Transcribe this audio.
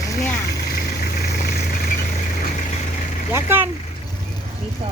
เนี่ย เดี๋ยวก่อน มีส